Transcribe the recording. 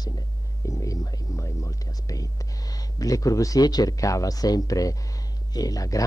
In molti aspetti. Le Corbusier cercava sempre la